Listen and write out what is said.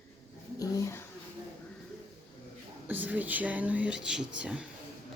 І, звичайно, гірчиця.